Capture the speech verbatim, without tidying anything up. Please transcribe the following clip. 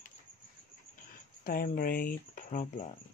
Time rate problem.